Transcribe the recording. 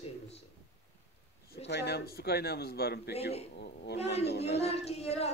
Suyumuzu. Su kaynağımız var mı peki ormanda Yani oralarda? diyorlar ki yer.